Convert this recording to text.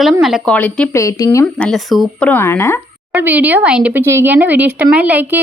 നല്ല ക്വാളിറ്റി പ്ലേറ്റിങ്ങും നല്ല സൂപ്പറുമാണ്. അപ്പോൾ video wind up ചെയ്യുകയാണ്. വീഡിയോ ഇഷ്ടമായി ലൈക്ക്.